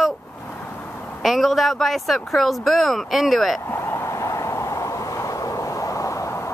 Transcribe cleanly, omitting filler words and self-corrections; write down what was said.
Angled out bicep curls, boom, into it.